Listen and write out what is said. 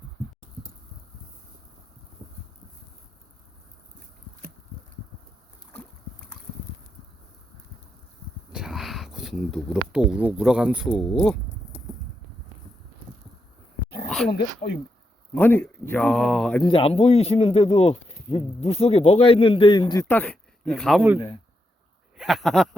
자, 고순도 우럭 또 우럭, 우럭 한 수. 그런데? 아유, 아니, 야, 이제 안 보이시는데도 물속에 뭐가 있는데 이제 딱 이 감을. 네.